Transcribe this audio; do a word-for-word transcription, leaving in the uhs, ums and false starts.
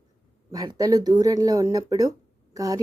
భర్తలు దూరంలో ఉన్నప్పుడు.